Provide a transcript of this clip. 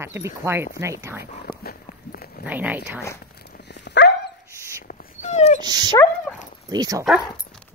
Have to be quiet. It's nighttime. Night, night time. Shh. Shh. Liesel.